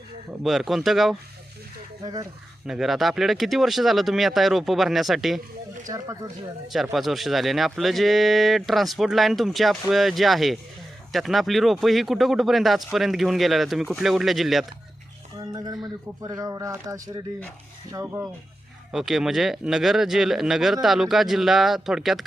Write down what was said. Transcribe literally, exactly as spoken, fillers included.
बरं, कोणतं गाव? नगर. नगर. आता आपल्याकडे किती वर्ष झालं तुम्ही आता रोपं भरण्यासाठी? चार पाच वर्ष झाले. चार पाच वर्ष झाले. आणि आपलं जे ट्रान्सपोर्ट लाईन तुमची आप जे आहे त्यातनं आपली रोपं ही कुठं कुठंपर्यंत आजपर्यंत घेऊन गेलेला आहे तुम्ही, कुठल्या कुठल्या जिल्ह्यात? पण नगरमध्ये कोपरगाव, राहता, शिर्डी, शाहूगाव. ओके, म्हणजे नगर जिल नगर तालुका, जिल्हा थोडक्यात.